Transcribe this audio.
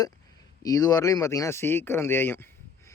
இது வரலையும் பார்த்திங்கன்னா சீக்கிரம் தேயும்.